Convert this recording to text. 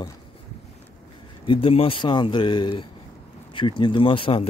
И до Массандры, чуть не до Массандры.